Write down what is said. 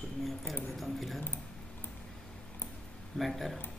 मैं यहाँ पे रख देता हूँ फिलहाल मैटर।